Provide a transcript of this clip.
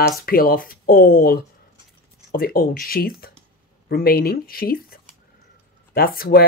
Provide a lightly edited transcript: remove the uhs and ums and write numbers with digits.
Peel off all of the old sheath, remaining sheath. That's where